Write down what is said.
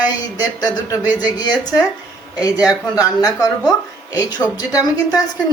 এই 1:30 2টো বেজে গিয়েছে। এই যে এখন রান্না করব। এই সবজিটা আমি কিন্তু আজকে